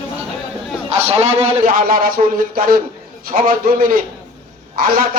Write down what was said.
আসসালামু আলাইকুম আলা রাসূলিল কারীম। সময় 2 মিনিট। আল্লাহর।